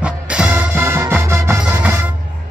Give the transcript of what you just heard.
(no speech)